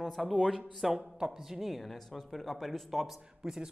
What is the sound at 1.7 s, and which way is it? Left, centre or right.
A woman's voice, centre.